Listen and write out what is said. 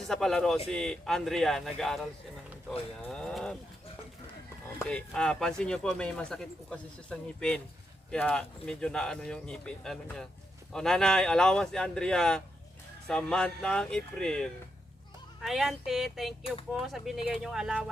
Sa palaro si Andrea, nag-aaral siya ng ito. Yan. Okay. Pansin niyo po, may masakit po kasi siya sa ngipin. Kaya medyo na ano yung ngipin, ano niya. O nanay, allowance ni Andrea sa month ng April. Ayan, te, thank you po sa binigay niyong allowance.